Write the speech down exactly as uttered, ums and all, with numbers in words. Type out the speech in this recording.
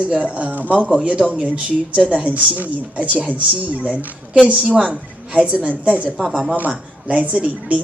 这个呃猫狗跃动园区真的很新颖，而且很吸引人，更希望孩子们带着爸爸妈妈来这里。